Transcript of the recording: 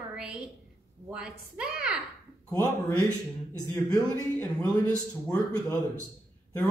What's that? Cooperation is the ability and willingness to work with others. There